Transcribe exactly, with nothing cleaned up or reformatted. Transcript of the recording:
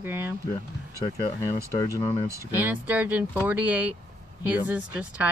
Yeah, check out Hannah Sturgeon on Instagram. Hannah Sturgeon forty-eight. His Yep. is just